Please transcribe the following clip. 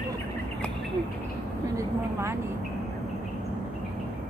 We need more money.